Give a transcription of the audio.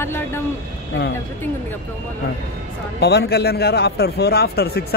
మాట్లాడడం ఎవ్రీథింగ్ ఉంది కదా ప్రోమోలో. పవన్ కళ్యాణ్ గారు ఆఫ్టర్ 4 ఆఫ్టర్ 6.